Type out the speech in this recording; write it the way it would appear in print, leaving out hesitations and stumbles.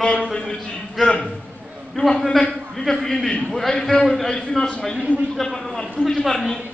Loolu dañ la ci gërëm, di wax ne nag li nga fi indi muy ay xéewal di ay financement yu dugg ci département bi, dugg ci Bargny.